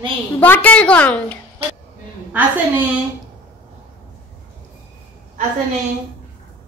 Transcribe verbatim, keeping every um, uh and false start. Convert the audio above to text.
Bottle ground. আসেনি, আসেনি।